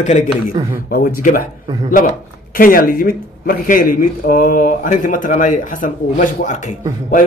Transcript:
Kala gelayeen waa wejigabax. Laba, Kenya la yimid. Markii Kenya la yimid oo arrintii mataqaanaa Xasan uu meesha ku arkay, waayo.